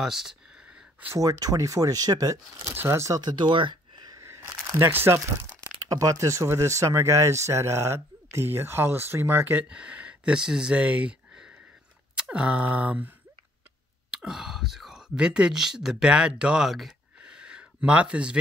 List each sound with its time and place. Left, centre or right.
0.0 s speech: centre
1.1 s speech: right
2.7 s speech: right
3.2 s speech: right
4.1 s a sound: right
4.9 s speech: right
5.6 s speech: right
9.7 s speech: centre
14.1 s speech: centre
17.2 s a sound: centre